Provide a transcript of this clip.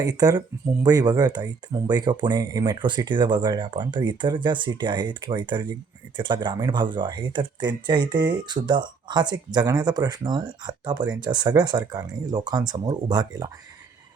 इतर मुंबई वगळता, मुंबई किंवा पुणे हे मेट्रो सिटी जर वगळल्या आपण, तर इतर ज्या सिटी आहेत किंवा इतर जे त्यातला ग्रामीण भाग जो आहे, तर त्यांच्या इथे सुद्धा हाच एक जगण्याचा प्रश्न आत्तापर्यंतच्या सगळ्या सरकारने लोकांसमोर उभा केला.